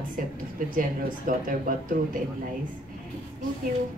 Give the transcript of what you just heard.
Concept of The General's Daughter about truth and lies. Thank you.